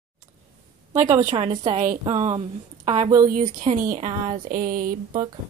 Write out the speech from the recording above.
Like I was trying to say, I will use Kenny as a book.